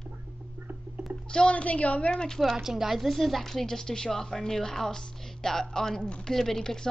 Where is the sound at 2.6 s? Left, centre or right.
Centre.